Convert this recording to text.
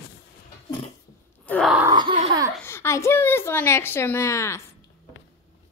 I do this on XtraMath.